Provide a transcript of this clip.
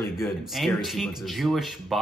Really good scary sequences. Jewish